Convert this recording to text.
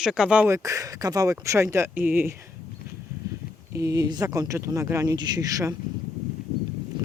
Jeszcze kawałek przejdę i zakończę to nagranie dzisiejsze.